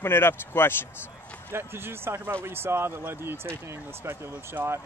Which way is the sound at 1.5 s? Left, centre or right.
Right.